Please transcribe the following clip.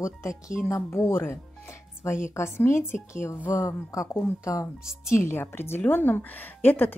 Вот такие наборы своей косметики в каком-то стиле определенном. Этот